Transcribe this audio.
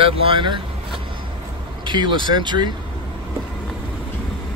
Headliner, keyless entry.